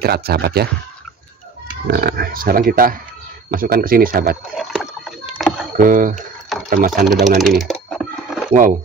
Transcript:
Nitrat sahabat ya. Nah, sekarang kita masukkan ke sini sahabat, ke remasan dedaunan ini. Wow.